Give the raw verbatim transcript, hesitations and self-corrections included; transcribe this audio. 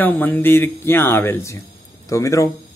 મંદિર ક્યાં આવેલ છે? તો મિત્રો,